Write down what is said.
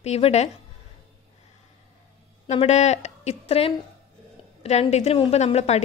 ഇവിടെ നമ്മുടെ ഇത്രയും രണ്ട് ഇതിനു മുമ്പ് നമ്മൾ.